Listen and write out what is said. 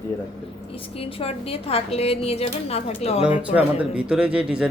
দিয়ে রাখবেন। স্ক্রিনশট দিয়ে থাকলে নিয়ে যাবেন, না থাকলে অর্ডার হচ্ছে আমাদের ভিতরে যে ডিজাইন।